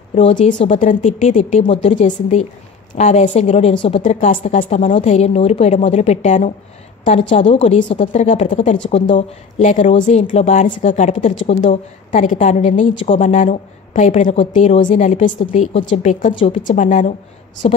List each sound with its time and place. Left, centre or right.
0.1 s a woman's voice: left